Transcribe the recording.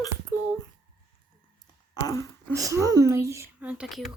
Prostu. O, no i dzisiaj mamy takiego.